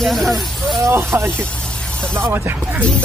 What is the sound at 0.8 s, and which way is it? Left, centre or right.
Speech, right.